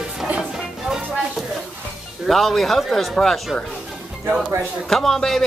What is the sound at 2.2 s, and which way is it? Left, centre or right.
Speech, centre.